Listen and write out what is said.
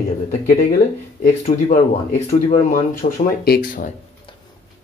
যাবে। তা কেটে গেলে x to the power one, x to the power মান সবসময় এক্স হয়।